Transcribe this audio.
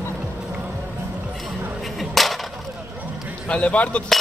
Ale warto.